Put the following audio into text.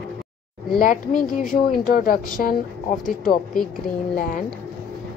Let me give you introduction of the topic Greenland.